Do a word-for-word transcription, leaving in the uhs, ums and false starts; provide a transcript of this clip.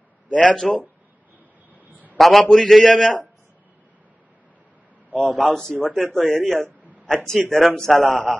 ગયા છો? પાવાપુરી જઈ આવ્યા? ઓ બાવસી વટે તો એરી અચ્છી ધર્મશાલા. હા.